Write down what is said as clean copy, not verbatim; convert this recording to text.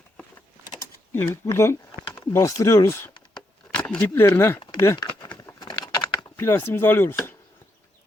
Evet, buradan bastırıyoruz diplerine ve plastiğimizi alıyoruz.